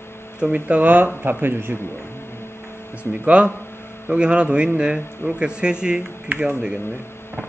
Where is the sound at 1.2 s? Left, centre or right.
Right.